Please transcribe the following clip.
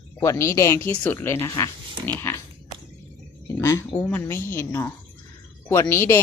ขวดนี้แดงที่สุดเลยนะคะ เนี่ยค่ะ เห็นไหมโอ้มันไม่เห็นเนาะ ขวดนี้แด